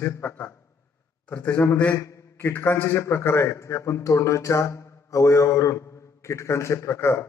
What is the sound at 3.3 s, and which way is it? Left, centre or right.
A man's voice, left.